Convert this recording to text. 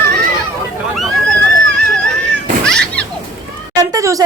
అంతా చూసారు.